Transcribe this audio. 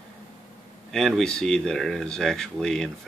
And we see that it is actually, in